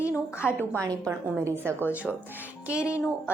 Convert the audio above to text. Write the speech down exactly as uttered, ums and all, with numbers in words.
ખાટું પાણી પણ ઉમેરી શકો છો. કેરીનું.